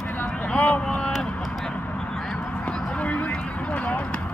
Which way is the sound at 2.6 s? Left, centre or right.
Left.